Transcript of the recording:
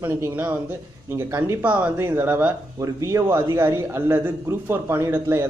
பண்ணிட்டீங்கன்னா வந்து நீங்கள் கண்டிப்பாக வந்து இந்த தடவை ஒரு விஏஓ அதிகாரி அல்லது குரூப் 4 பணியிடத்தில்.